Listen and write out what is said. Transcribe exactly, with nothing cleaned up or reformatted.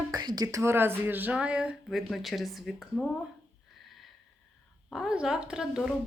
Дітвора з'їжджає, видно через вікно. А завтра до роботи.